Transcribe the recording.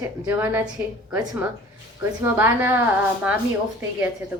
જવાના છે કચ્છમાં. કચ્છમાં બાના મામી ઓફ થઈ ગયા છે, તો.